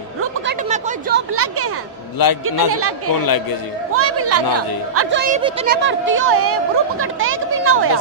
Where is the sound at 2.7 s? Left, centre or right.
Right.